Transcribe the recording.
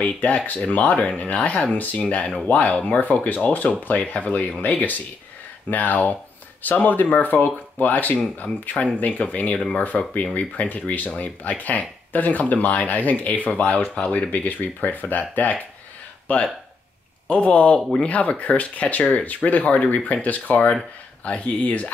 Decks in Modern, and I haven't seen that in a while. Merfolk is also played heavily in Legacy. Now, some of the Merfolk, well, actually, I'm trying to think of any of the Merfolk being reprinted recently. I can't, doesn't come to mind. I think Aether Vial is probably the biggest reprint for that deck. But overall, when you have a Cursecatcher, it's really hard to reprint this card. He is